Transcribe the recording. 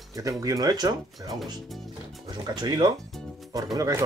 Yo tengo aquí uno hecho, pero vamos, es un cacho de hilo. Os recomiendo que hagáis.